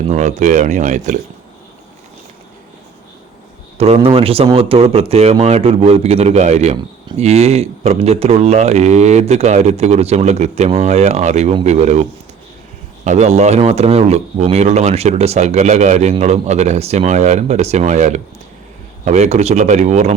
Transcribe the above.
എന്നുണർത്തുകയാണ് ഈ ആയത്തിൽ. തുടർന്ന് മനുഷ്യ സമൂഹത്തോട് പ്രത്യേകമായിട്ട് ഉത്ബോധിപ്പിക്കുന്നൊരു കാര്യം, ഈ പ്രപഞ്ചത്തിലുള്ള ഏത് കാര്യത്തെക്കുറിച്ചുമുള്ള കൃത്യമായ അറിവും വിവരവും അത് അള്ളാഹുവിന് മാത്രമേ ഉള്ളൂ. ഭൂമിയിലുള്ള മനുഷ്യരുടെ സകല കാര്യങ്ങളും അത് രഹസ്യമായാലും പരസ്യമായാലും അവയെക്കുറിച്ചുള്ള പരിപൂർണ.